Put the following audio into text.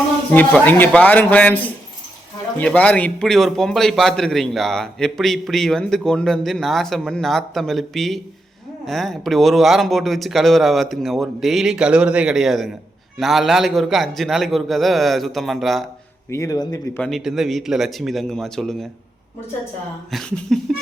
இங்கே பாருங்க ஃப்ரெண்ட்ஸ், இங்கே பாருங்க, இப்படி ஒரு பொம்பளை பார்த்துருக்குறீங்களா? எப்படி இப்படி வந்து கொண்டு வந்து நாசம் பண்ணி நாத்தம் எழுப்பி இப்படி ஒரு வாரம் போட்டு வச்சு கழுவுறா பார்த்துங்க. ஒரு டெய்லி கழுவுறதே கிடையாதுங்க. 4 நாளைக்கு ஒருக்கா 5 நாளைக்கு ஒருக்கா தான் சுத்தம் பண்ணுறா. வீடு வந்து இப்படி பண்ணிட்டு இருந்தால் வீட்டில் லட்சுமி தங்குமா சொல்லுங்கள். முடிச்சாச்சா?